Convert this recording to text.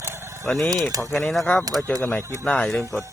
วันนี้พอแค่นี้นะครับ ไว้เจอกันใหม่คลิปหน้าอย่าลืมกด